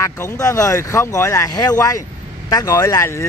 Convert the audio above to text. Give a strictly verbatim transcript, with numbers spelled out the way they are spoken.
Cũng có người không gọi là heo quay, ta gọi là.